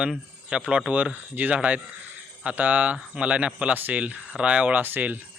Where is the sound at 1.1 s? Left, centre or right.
Right.